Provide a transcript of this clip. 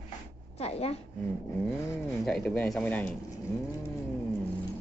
Chạy á? Ừ, chạy từ bên này sang bên này. Ừ.